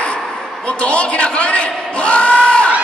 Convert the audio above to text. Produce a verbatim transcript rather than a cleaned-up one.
もっと大きな声で。おー！